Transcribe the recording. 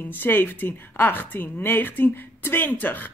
17, 18, 19, 20.